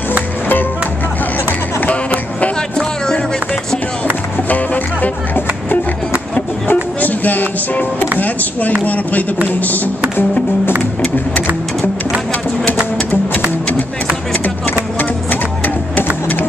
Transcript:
I taught her everything she knows. See, guys, that's why you want to play the bass. I got you, baby. I think somebody stepped on my wireless.